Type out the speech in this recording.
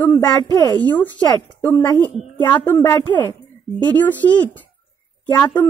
तुम बैठे, you sat. तुम नहीं, क्या तुम बैठे? Did you sit? क्या तुम